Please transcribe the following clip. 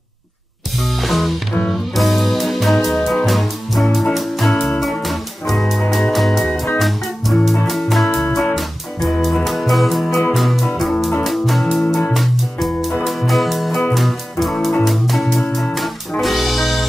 (no speech)